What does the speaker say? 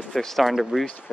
They're starting to roost for